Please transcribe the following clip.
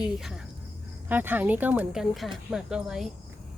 ค่ะ กระถางนี้ก็เหมือนกันค่ะ หมักเอาไว้